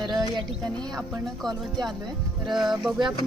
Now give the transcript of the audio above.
तर या ठिकाणी आपण कॉलवरती आलो आहे, तर बघूया आपण.